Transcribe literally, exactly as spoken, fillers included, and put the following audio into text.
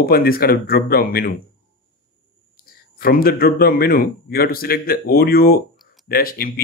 Open this kind of drop down menu. From the drop down menu, you have to select the audio dash M P.